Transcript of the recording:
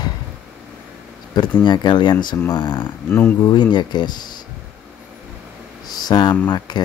Sepertinya kalian semua nungguin ya guys. Sama.